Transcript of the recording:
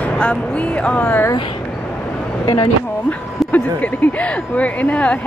We are in our new home. I'm just kidding. We're in a